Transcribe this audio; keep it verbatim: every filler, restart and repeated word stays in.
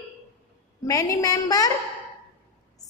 Many member.